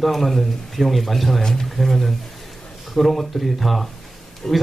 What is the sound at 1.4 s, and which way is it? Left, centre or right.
Speech, centre.